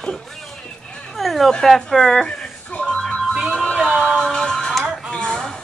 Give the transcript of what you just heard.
Hello, Pepper. B-O-R-R.